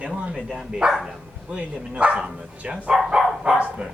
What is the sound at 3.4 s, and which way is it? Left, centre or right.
Dog, right.